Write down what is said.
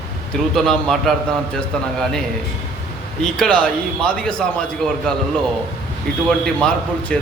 తిరుగుతున్నాం, మాట్లాడుతున్నాం, చేస్తున్నాం. కానీ ఇక్కడ ఈ మాదిగ సామాజిక వర్గాలలో ఇటువంటి మార్పులు.